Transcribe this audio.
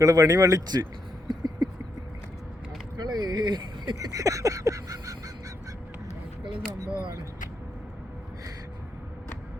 മക്കള് പണി വളിച്ച്. മക്കള് സംഭവമാണ്.